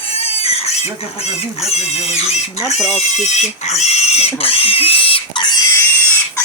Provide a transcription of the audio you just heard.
Зараз я покажу, як я делаю. На практиці. На практиці.